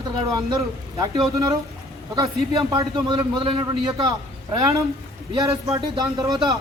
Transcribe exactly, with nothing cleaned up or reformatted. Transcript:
అందరూ యాక్టివ్ అవుతున్నారు. ఒక సిపిఎం పార్టీతో మొదలు మొదలైనటువంటి ఈ యొక్క ప్రయాణం బీఆర్ఎస్ పార్టీ, దాని తర్వాత.